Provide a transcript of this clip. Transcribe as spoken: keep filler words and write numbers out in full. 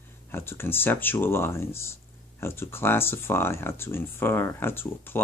how to conceptualize, how to classify, how to infer, how to apply.